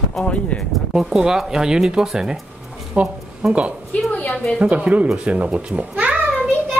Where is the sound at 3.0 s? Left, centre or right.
Right.